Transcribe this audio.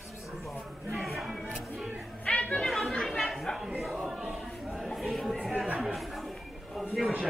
哎，这里往这里边。